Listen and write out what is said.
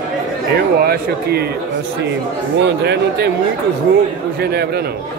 Eu acho que, assim, o André não tem muito jogo pro Genebra, não.